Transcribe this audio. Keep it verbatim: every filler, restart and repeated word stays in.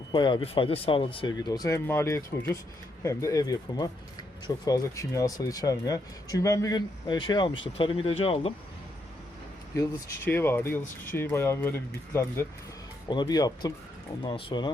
Bayağı bir fayda sağladı sevgili dostlar. Hem maliyeti ucuz hem de ev yapımı. Çok fazla kimyasal içermeyen. Çünkü ben bir gün şey almıştım. Tarım ilacı aldım. Yıldız çiçeği vardı. Yıldız çiçeği bayağı böyle bir bitlendi. Ona bir yaptım. Ondan sonra.